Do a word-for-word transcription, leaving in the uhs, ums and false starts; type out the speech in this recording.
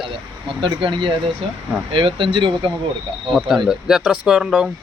അതെ, മൊത്തം എടുക്കുകയാണെങ്കിൽ ഏകദേശം ആ. എഴുപത്തഞ്ച് രൂപക്ക് നമുക്ക് കൊടുക്കാം. മൊത്തം ഉണ്ട്. ഇത് എത്ര സ്ക്വയർ ഉണ്ടാവും?